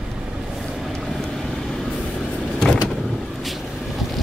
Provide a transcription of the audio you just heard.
(no speech)